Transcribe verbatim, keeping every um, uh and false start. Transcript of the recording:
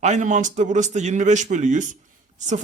Aynı mantıkla burası da yirmi beş bölü yüz.